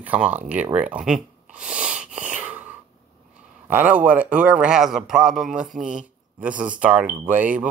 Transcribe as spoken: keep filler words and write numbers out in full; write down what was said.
Come on, get real. I know what whoever has a problem with me, this has started way before.